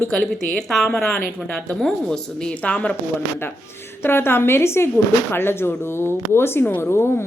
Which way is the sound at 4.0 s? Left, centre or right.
Left.